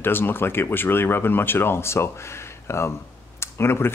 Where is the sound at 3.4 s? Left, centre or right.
Left.